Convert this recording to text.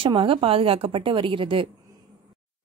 பாதுகாக்கப்பட்டு வருகிறது.